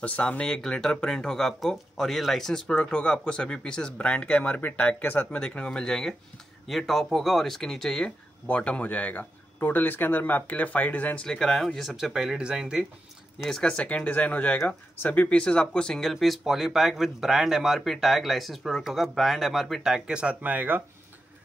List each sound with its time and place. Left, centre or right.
0.0 s speech: centre
11.2 s speech: centre
13.4 s speech: centre
19.9 s speech: centre